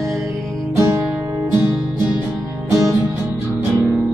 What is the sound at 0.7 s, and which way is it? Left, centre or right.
Music, right.